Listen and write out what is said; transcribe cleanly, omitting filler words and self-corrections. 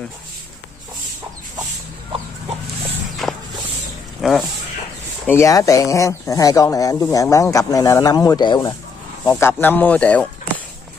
Đó. Giá tiền ha, hai con này anh chú Nhạn bán cặp này là 50 triệu nè, một cặp 50 triệu.